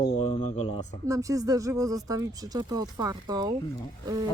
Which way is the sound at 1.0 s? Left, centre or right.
Centre.